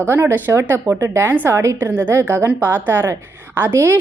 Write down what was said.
ககனோட ஷர்ட்டை போட்டு டான்ஸ் ஆடிட்டு இருந்ததை ககன் பார்த்தாரு. அதே.